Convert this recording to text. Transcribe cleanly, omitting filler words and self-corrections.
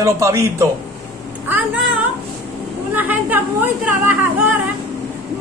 Los Pavitos? Ah, no, una gente muy trabajadora.